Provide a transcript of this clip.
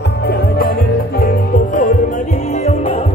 Que allá en el tiempo formaría una.